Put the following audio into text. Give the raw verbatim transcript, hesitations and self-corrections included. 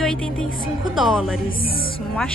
oitenta e cinco dólares. Uma